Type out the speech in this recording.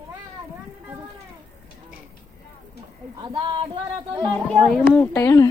നിറയെ മൂട്ടയാണ്.